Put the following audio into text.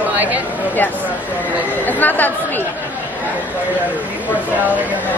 You like it? Yes. It's not that sweet.